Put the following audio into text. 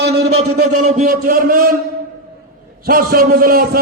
নির্বাচিত জনপ্রিয় চেয়ারম্যান শার্শা উপজেলা।